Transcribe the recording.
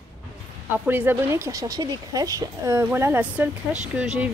Alors pour les abonnés qui recherchaient des crèches, voilà la seule crèche que j'ai